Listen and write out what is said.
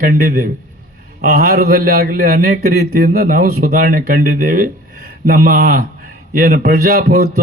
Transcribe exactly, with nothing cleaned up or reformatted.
ಕಂಡಿದ್ದೇವೆ. ಆಹಾರದಲ್ಲಿ ಆಗಲಿ ಅನೇಕ ರೀತಿಯಿಂದ ನಾವು ಸುಧಾರಣೆ ಕಂಡಿದ್ದೇವೆ. ನಮ್ಮ ಏನು ಪ್ರಜಾಪ್ರಭುತ್ವ.